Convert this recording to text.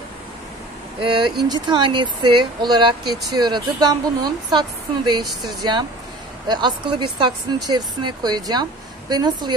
İnci tanesi olarak geçiyor adı. Ben bunun saksısını değiştireceğim. Askılı bir saksının içerisine koyacağım. Ve nasıl